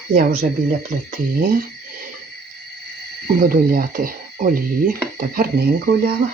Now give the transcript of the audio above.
Я вже біля плити. Буду ляти олії, так гарненько ляла.